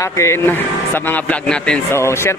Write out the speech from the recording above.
Akin sa mga vlog natin. So share.